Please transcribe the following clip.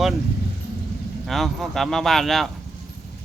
คน เอาเขากลับมาบ้านแล้ว